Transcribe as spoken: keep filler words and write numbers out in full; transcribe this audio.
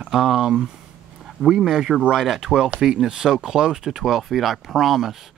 Um, we measured right at twelve feet, and it's so close to twelve feet, I promise.